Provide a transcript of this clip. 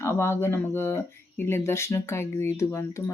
ಆವಾಗ ನಮ್ಗೆ ಇಲ್ಲಿ ದರ್ಶನಕ್ಕಾಗಿ ಇದು ಬಂತು.